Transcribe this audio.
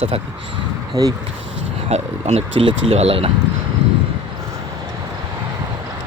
থাকি, এই অনেক চিল্লে চিল্লে ভালো লাগে না।